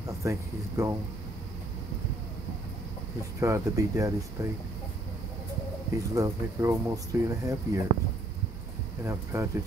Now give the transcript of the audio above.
I think he's gone. He's tried to be Daddy's baby. He's loved me for almost 3.5 years, and I've tried to